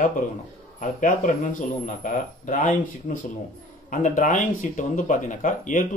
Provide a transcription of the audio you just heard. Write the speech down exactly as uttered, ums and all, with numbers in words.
Paper வேணும். அது paper என்னன்னு சொல்லுவோம்னாக்கா டிராயிங் ஷீட்னு சொல்லுவோம். அந்த டிராயிங் ஷீட்டை வந்து பார்த்தீங்கன்னாக்கா ஏ டு.